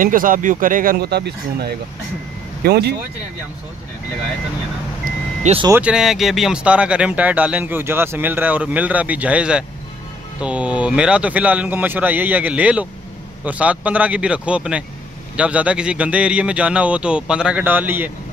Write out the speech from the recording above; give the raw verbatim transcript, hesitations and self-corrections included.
इनके साथ भी वो करेगा, इनको तब भी सुकून आएगा। क्यों जी? सोच रहे हैं अभी, हम सोच रहे हैं, अभी लगाए तो नहीं है ना। ये सोच रहे हैं कि अभी हम सतारह का रिम टायर डालें, इनको जगह से मिल रहा है और मिल रहा भी जायज़ है। तो मेरा तो फ़िलहाल इनको मशवरा यही है कि ले लो और सात पंद्रह की भी रखो अपने, जब ज़्यादा किसी गंदे एरिया में जाना हो तो पंद्रह के डाल लिए।